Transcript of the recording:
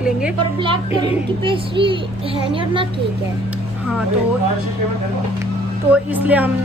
लेंगे। पर black currant की पेस्ट्री है नहीं और ना केक है। हाँ तो इसलिए हम।